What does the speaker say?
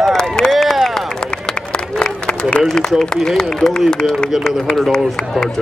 Yeah. So there's your trophy. Hang on, don't leave yet. We got another $100 from Cartex.